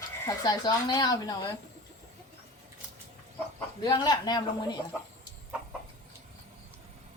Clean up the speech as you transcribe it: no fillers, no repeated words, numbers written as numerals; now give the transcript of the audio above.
ผักใส่ซองแนวพี่น้องเอ้ย เรื่องแล้วแนมลงมือนี่นะ